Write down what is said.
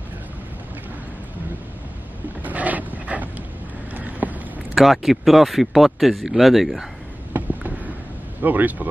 Kaki profi potezi, gledaj ga. Dobro, ispod.